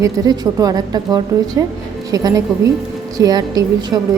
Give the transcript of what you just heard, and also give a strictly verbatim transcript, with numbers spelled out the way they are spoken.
ভেতরে ছোট আর একটা ঘর রয়েছে, সেখানে খুবই চেয়ার টেবিল সব রয়েছে।